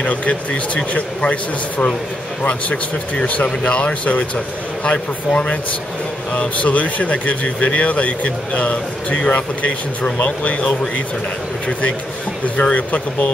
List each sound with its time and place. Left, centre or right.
0.0 s speech: left
12.5 s speech: left